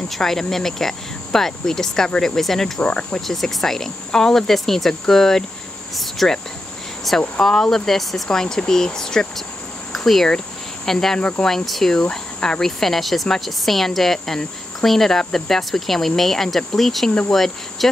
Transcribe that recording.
And try to mimic it, but we discovered it was in a drawer, which is exciting. All of this needs a good strip. So all of this is going to be stripped, cleared, and then we're going to refinish as much, sand it and clean it up the best we can. We may end up bleaching the wood.